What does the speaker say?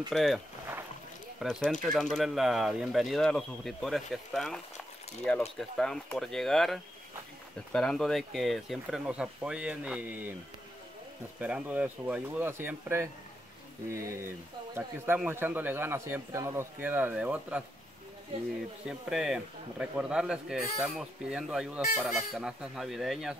Siempre presente, dándole la bienvenida a los suscriptores que están y a los que están por llegar, esperando de que siempre nos apoyen y esperando de su ayuda siempre. Y aquí estamos echándole ganas siempre, no nos queda de otras. Y siempre recordarles que estamos pidiendo ayudas para las canastas navideñas.